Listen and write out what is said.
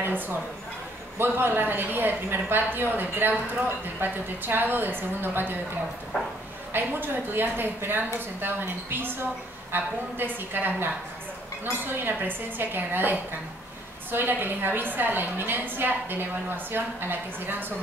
El sol. Voy por la galería del primer patio del claustro, del patio techado, del segundo patio del claustro. Hay muchos estudiantes esperando sentados en el piso, apuntes y caras blancas. No soy una presencia que agradezcan. Soy la que les avisa la inminencia de la evaluación a la que serán sometidos.